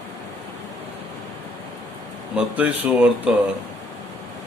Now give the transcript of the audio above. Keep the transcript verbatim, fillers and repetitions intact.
మత్తయి సువార్త.